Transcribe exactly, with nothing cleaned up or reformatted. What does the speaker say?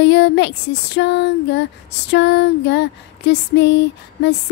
Makes you stronger, stronger. Just me, myself.